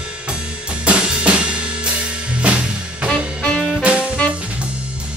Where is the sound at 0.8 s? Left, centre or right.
Right.